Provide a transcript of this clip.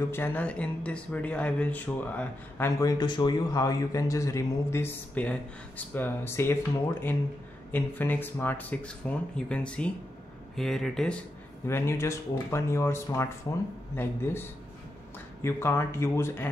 Channel. In this video I will show I'm going to show you how you can just remove this safe mode in Infinix Smart 6 phone. You can see here it is. When you just open your smartphone like this, you can't use